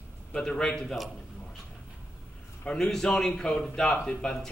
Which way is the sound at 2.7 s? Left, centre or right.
Centre.